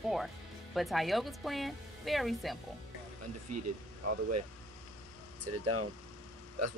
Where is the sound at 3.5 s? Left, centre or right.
Right.